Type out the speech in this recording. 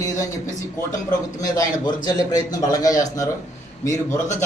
లేదు అని చెప్పేసి కూటమి ప్రభుత్వం మీద ఆయన బురద జల్లే ప్రయత్నం బలంగా చేస్తున్నారు. మీరు బురద.